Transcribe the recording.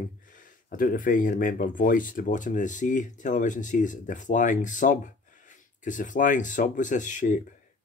I don't know if any of you remember Voyage to the Bottom of the Sea television series, the Flying Sub, because the Flying Sub was this shape.